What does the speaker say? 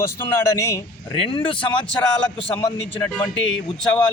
వస్తున్నాడని 2 సంవత్సరాలకు సంబంధించినటువంటి ఉత్సవాలు.